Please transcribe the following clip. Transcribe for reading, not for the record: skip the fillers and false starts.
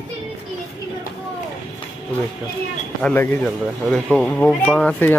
तो देखो अलग ही चल रहा है। देखो वो वहाँ से।